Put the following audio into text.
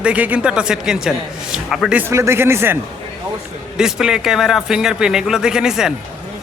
দেখে কিন্তু একটা সেট কিনছেন। আপনি ডিসপ্লে দেখে নিছেন? অবশ্যই। Display, camera, fingerprint এগুলো দেখে নিছেন?